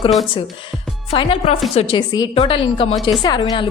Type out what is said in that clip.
Crores. Final profits వచ్చేసి total income వచ్చేసి 64.